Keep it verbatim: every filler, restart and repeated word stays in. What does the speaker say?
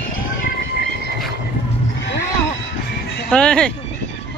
Hey.